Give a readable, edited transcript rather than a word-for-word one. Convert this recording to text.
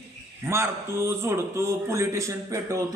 मारतो, जोडतो, police station पेटवतो.